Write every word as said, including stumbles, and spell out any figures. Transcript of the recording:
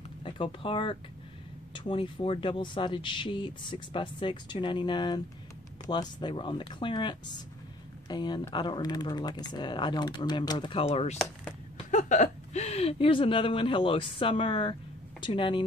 Echo Park, twenty-four double-sided sheets, six by six, two ninety-nine. Plus they were on the clearance. And I don't remember, like I said, I don't remember the colors. Here's another one, Hello Summer, two ninety-nine.